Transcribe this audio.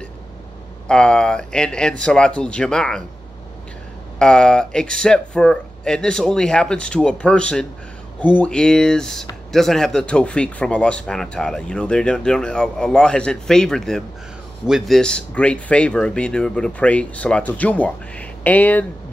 Salatul Jama'ah, except for, and this only happens to a person who doesn't have the tawfiq from Allah subhanahu wa ta'ala. You know, Allah hasn't favored them with this great favor of being able to pray Salatul Jumu'ah. And